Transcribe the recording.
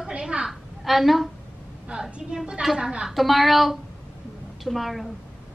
Ano? 今天不打扫是吧？ Tomorrow. Tomorrow.